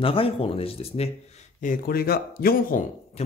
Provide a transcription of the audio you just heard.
長い方のネジですね。これが4本手